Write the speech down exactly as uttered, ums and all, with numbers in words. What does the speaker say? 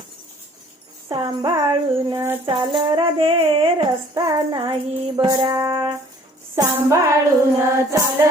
सांभाळून चाल राधे, रस्ता नाही बरा. सांभाळून चाल.